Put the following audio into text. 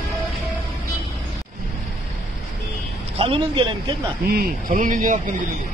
खालूनच गेले तेच ना. खालून इंजिन आतमध्ये गेलेली.